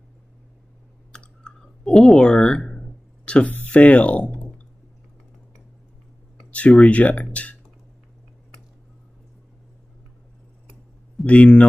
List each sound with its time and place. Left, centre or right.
1.1 s clicking: centre
3.5 s speech: left
6.5 s speech: left
11.2 s speech: left